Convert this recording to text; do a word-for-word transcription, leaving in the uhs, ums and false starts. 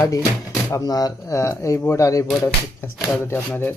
আপনার এই বোর্ড আর এই বোর্ডের থিকনেসটা যদি আপনাদের।